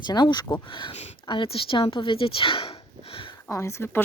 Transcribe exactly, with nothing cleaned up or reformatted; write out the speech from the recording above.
Na łóżku. Ale coś chciałam powiedzieć. O, jest wypożyczenie.